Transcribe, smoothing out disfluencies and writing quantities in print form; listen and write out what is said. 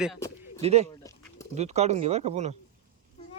दिदे, दूध काढून घे बरं का पुन्हा.